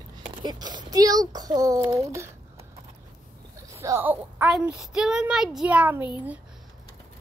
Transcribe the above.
It's still cold. So I'm still in my jammies.